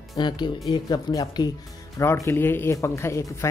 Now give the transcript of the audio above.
एक अपने आपकी रॉड के लिए एक पंखा, एक फैन।